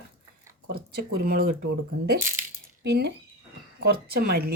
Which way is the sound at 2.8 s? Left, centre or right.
Right.